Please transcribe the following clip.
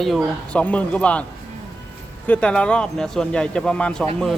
อยู่ 20,000 กว่าบาท คือแต่ละรอบเนี่ยส่วนใหญ่จะประมาณ 20,000